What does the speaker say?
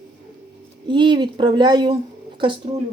І відправляю в каструлю.